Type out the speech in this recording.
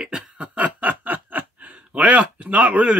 Well, it's not really.